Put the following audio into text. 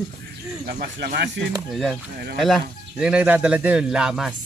Lamas-lamasin. Ayan. Hala, yung nagdadala dyan yung lamas.